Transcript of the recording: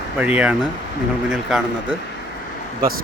വഴിയാണ് നിങ്ങൾ മുന്നിൽ കാണുന്നത്. ബസ്.